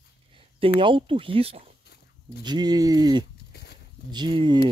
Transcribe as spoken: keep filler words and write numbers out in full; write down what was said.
Tem alto risco de, de